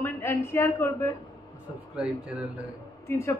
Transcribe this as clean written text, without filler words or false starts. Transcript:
Comment and share করবে। Subscribe চ্যানেলটাকে। 300।